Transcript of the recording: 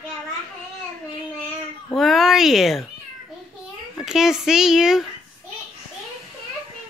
Got my hand in there. Where are you? In here. I can't see you.